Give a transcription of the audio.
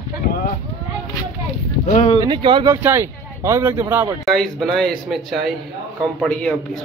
नहीं और भी चाय और भी रख दो फटाफट। गाइस बनाए इसमें चाय कम पड़ी है अब।